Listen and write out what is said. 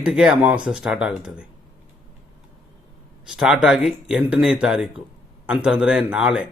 8ಕ್ಕೆ ಅಮಾವಾಸ್ಯೆ ಸ್ಟಾರ್ಟ್ ಆಗುತ್ತದೆ. ಸ್ಟಾರ್ಟ್ ಆಗಿ 8ನೇ ತಾರೀಕು ಅಂತಂದರೆ ನಾಳೆ.